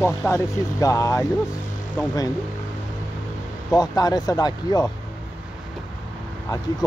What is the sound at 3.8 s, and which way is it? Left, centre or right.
Speech, centre.